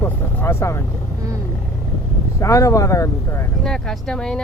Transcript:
వస్తారు ఆసాం అంటే చాలా బాధ కలుగుతారు ఆయన. కష్టమైన.